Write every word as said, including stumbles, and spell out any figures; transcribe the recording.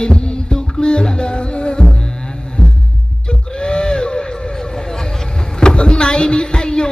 ทุกเรื่องราว จุกรู ข้างในมีใครอยู่